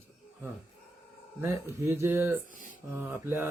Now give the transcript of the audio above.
हां, नाही, हे जे आपल्या.